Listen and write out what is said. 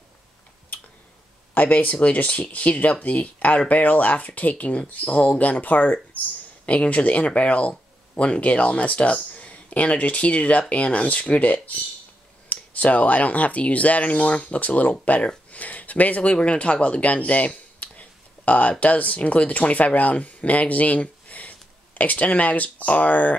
I basically just heated up the outer barrel after taking the whole gun apart, making sure the inner barrel wouldn't get all messed up. And I just heated it up and unscrewed it. So I don't have to use that anymore. Looks a little better. So basically, we're going to talk about the gun today. It does include the 25 round magazine. Extended mags are